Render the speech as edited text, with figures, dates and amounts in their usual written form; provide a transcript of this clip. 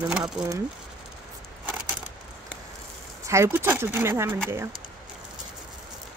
화분. 잘 붙여주기만 하면 돼요.